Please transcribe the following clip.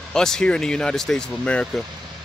Us here in the United States of America,